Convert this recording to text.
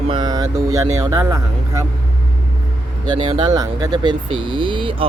มาดูยาแนวด้านหลังครับ ยาแนวด้านหลังก็จะเป็นสีอ